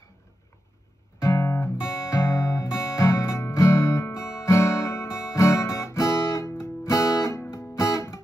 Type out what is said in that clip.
(no speech)